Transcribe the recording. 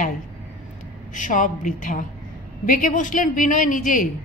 সব বৃথা। বেঁকে বসলেন বিনয় নিজেই।